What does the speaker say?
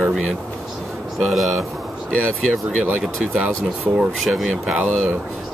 But yeah, if you ever get like a 2004 Chevy Impala,